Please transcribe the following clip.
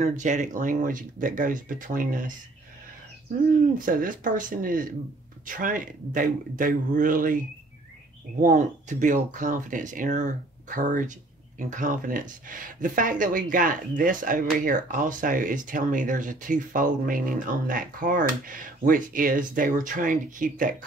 Energetic language that goes between us. So this person is trying, they really want to build confidence, inner courage and confidence. The fact that we've got this over here also is telling me there's a twofold meaning on that card, which is they were trying to keep that